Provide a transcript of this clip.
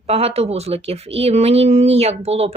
Багато вузликів. І мені ніяк було.